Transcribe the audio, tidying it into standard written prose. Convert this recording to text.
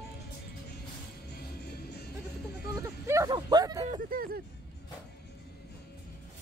빨리 붙으면 떨어져. 떨어져. 떨어져. 떨어져.